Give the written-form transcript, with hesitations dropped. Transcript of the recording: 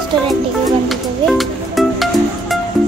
ರೆಸ್ಟೋರೆಂಟಿಗೆ ಬಂದಿದ್ದೇವೆ.